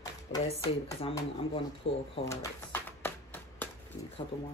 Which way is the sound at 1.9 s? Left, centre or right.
Left.